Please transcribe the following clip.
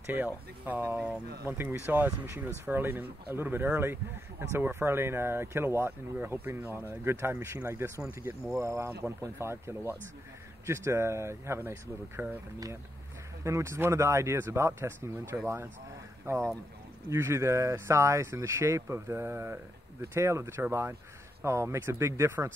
Tail. One thing we saw is the machine was furling a little bit early, and so we're furling a kilowatt, and we were hoping on a good time machine like this one to get more around 1.5 kilowatts, just to have a nice little curve in the end. And which is one of the ideas about testing wind turbines. Usually the size and the shape of the tail of the turbine makes a big difference.